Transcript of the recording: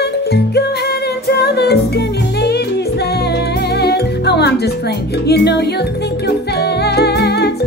Go ahead and tell the skinny ladies that. Oh, I'm just playing. You know you think you're fat.